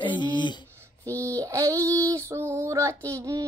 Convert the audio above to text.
في أي صورة.